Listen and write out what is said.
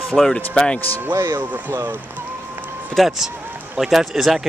Flowed its banks. Way overflowed. But that's, like, that is that.